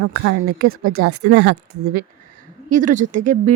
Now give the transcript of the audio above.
ಕಾರಣಕ್ಕೆ ಸ್ವಲ್ಪ ಜಾಸ್ತಿನೇ ಹಾಕ್ತಿದ್ದೀವಿ. ಇದ್ರ ಜೊತೆಗೆ.